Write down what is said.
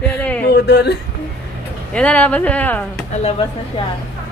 Yan eh. Budol. Yan na, labas na. Lalabas na siya.